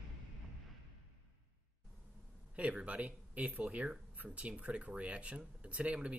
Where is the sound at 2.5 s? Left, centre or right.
Right.